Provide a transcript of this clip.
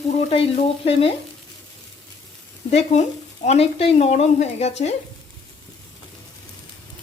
পুরোটাই লো ফ্লেমে। দেখুন অনেকটাই নরম হয়ে গেছে।